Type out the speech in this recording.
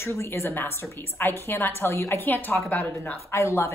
Truly is a masterpiece. I cannot tell you, I can't talk about it enough. I love it.